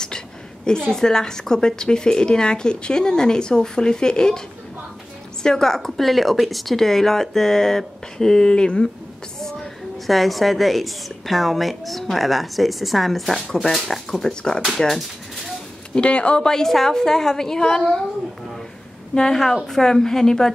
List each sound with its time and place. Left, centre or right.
0.7 s a woman's voice: centre
5.4 s a woman's voice: centre
9.4 s a woman's voice: centre
15.0 s a sound: centre
15.9 s speech: left
16.4 s a woman's voice: centre
19.1 s a woman's voice: centre